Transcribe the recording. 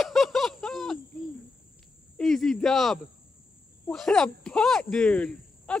Easy. Easy dub. What a putt, dude. That's